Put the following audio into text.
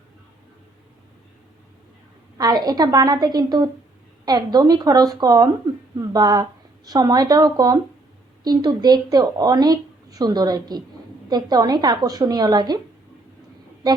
আর এটা বানাতে কিন্তু একদমই খরচ কম বা সময়টাও কম, কিন্তু দেখতে অনেক সুন্দর আর কি, দেখতে অনেক আকর্ষণীয় লাগে।